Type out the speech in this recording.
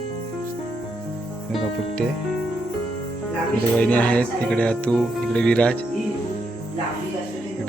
बघा पुट्टे. इकडे वहिनी आहेत, तिकडे अतू, इकडे विराज. इकडे.